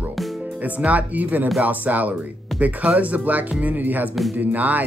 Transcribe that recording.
It's not even about salary. Because the black community has been denied